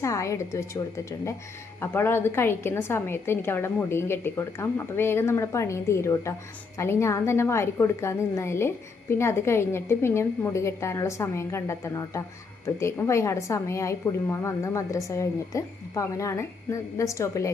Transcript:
ചായ എടുത്ത് വെച്ച് കൊടുത്തിട്ടുണ്ട്. അപ്പോൾ അത് കഴിക്കുന്ന സമയത്ത് എനിക്ക് അവളുടെ മുടിയും കെട്ടിക്കൊടുക്കാം. അപ്പോൾ വേഗം നമ്മുടെ പണിയും തീരും കേട്ടോ. അല്ലെങ്കിൽ ഞാൻ തന്നെ വാരി കൊടുക്കാൻ നിന്നാൽ പിന്നെ അത് കഴിഞ്ഞിട്ട് പിന്നെ മുടി കെട്ടാനുള്ള സമയം കണ്ടെത്തണം കേട്ടോ. അപ്പോഴത്തേക്കും വൈഹാട് സമയമായി. പുടിമോൻ വന്ന് മദ്രസ കഴിഞ്ഞിട്ട് അപ്പോൾ അവനാണ് ബസ് സ്റ്റോപ്പിലേക്ക്.